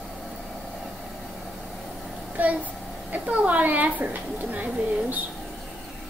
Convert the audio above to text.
Because I put a lot of effort into my videos.